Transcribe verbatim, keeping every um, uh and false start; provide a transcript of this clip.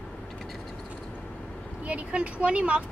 Ja, de er kun tyve miles.